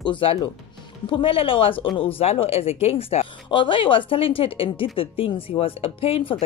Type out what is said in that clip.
Uzalo. Mpumelelo was on Uzalo as a gangster. Although he was talented and did the things, he was a pain for the